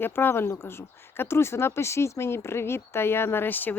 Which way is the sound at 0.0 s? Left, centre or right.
Left.